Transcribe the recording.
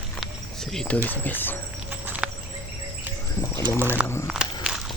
So dito guys. Nakulo muna ng.